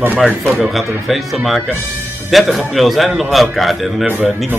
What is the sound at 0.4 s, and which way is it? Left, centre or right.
Speech, centre.